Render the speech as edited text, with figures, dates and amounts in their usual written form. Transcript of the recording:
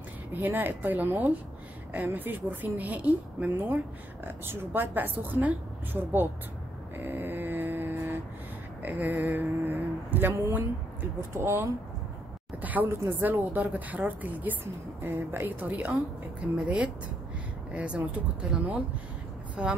هنا التايلانول، مفيش بروفين نهائي، ممنوع. شربات بقى سخنة، شربات، ليمون، البرتقال. تحاولوا تنزلوا درجة حرارة الجسم بأي طريقة، كمادات، زي ما قلت لكم التايلانول.